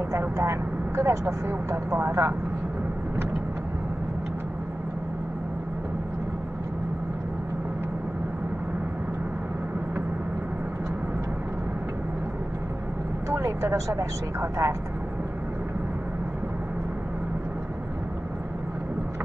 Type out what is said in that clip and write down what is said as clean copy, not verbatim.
Után kövesd a főutat balra. Túllépted a sebességhatárt.